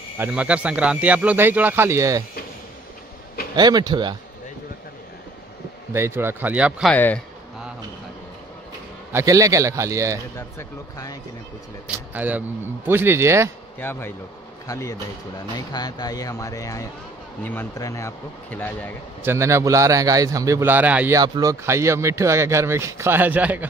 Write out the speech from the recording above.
आज मकर संक्रांति, आप लोग दही चूड़ा खा लिए? ए मिट्ठू भैया दही चूड़ा खा लिया? दही चूड़ा खा लिया। आप खाए? हाँ हम खा लिए। अकेले अकेले खा लिए? मेरे दर्शक लोग खाए हैं कि नहीं पूछ लेते हैं। अच्छा पूछ लीजिए। क्या भाई लोग खा लिए दही चूड़ा? नहीं खाए तो आइए, हमारे यहाँ निमंत्रण है, आपको खिलाया जाएगा। चंदन बुला रहे हैं गाइस, हम भी बुला रहे हैं, आइए आप लोग खाइए, मिट्ठू के घर में खाया जाएगा।